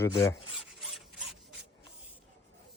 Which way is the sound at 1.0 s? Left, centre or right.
Centre.